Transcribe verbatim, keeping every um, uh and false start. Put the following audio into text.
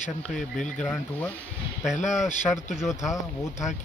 पे bell grant हुआ। पहला शर्त जो था वो था।